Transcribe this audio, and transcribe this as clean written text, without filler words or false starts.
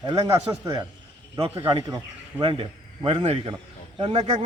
അല്ലെങ്കിൽ അസ്വസ്ഥതയാണ്, ഡോക്ടറെ കാണിക്കണോ വേണ്ടയോ, മരുന്ന് കഴിക്കണം എന്നൊക്കെ.